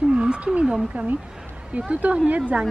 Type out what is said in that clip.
Nízkymi domkami je tuto hneď za.